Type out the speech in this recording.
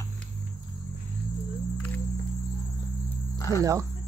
Hello.